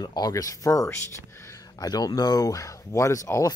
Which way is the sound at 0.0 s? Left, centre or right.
Left.